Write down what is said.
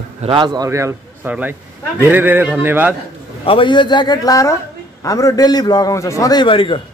राज अर्याल सरलाई धेरै धेरै धन्यवाद। अब यो ज्याकेट लाएर हाम्रो डेली भ्लग आउँछ सधैँभरिको।